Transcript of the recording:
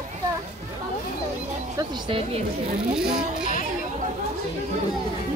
Das ist Serbien.